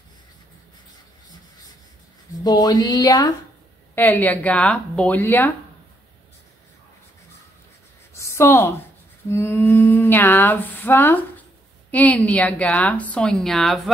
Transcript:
Bolha, LH, bolha. Sonhava, NH, sonhava.